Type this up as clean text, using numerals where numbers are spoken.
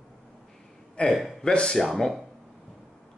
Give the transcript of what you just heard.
E versiamo.